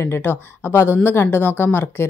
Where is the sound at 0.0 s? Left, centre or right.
Left.